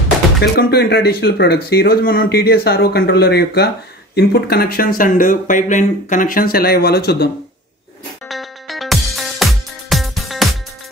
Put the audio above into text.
Welcome to Intra Digital Products. ఈ రోజు మనం TDS RO controller యొక్క input connections and pipe line connections ఎలా ఇవ్వాలో చూద్దాం.